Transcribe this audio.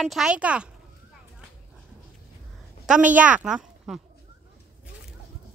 ใช้ก็ไม่ยากเนาะ